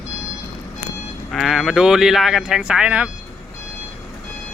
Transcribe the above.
มาดูลีลากันแทงซ้ายนะครับ